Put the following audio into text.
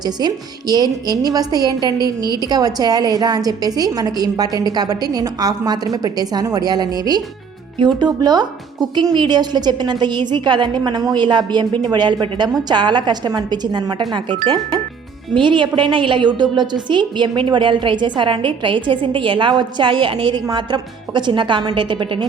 వచ్చేసి ఎన్ని వస్తే ఏంటండి, నీట్గా వచ్చాయా లేదా అని చెప్పేసి మనకి ఇంపార్టెంట్ కాబట్టి నేను హాఫ్ మాత్రమే పెట్టేశాను వడియాలు అనేవి. యూట్యూబ్లో కుకింగ్ వీడియోస్లో చెప్పినంత ఈజీ కాదండి మనము ఇలా బియ్యం పిండి వడియాలు పెట్టడము, చాలా కష్టం అనిపించింది అనమాట నాకైతే. మీరు ఎప్పుడైనా ఇలా యూట్యూబ్లో చూసి బియ్యం పిండి వడియాలు ట్రై చేశారా అండి? ట్రై చేసింటే ఎలా వచ్చాయి అనేది మాత్రం ఒక చిన్న కామెంట్ అయితే పెట్టండి.